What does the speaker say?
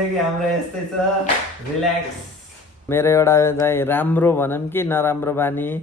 हाम्रो यस्तै छ, रिल्याक्स। मेरो एउटा चाहिँ राम्रो भनौँ कि नराम्रो बानी।